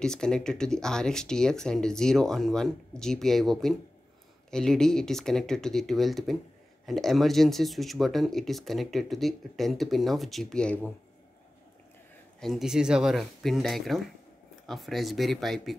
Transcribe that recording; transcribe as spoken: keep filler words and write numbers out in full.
It is connected to the R X T X and zero on one G P I O pin. L E D, it is connected to the twelfth pin, and emergency switch button, it is connected to the tenth pin of G P I O. And this is our pin diagram of Raspberry Pi Pico.